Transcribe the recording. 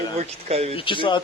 Vakit kaybettiriyor. 2 saat.